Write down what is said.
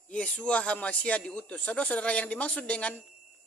Yeshua HaMasyiah diutus. Saudara-saudara, yang dimaksud dengan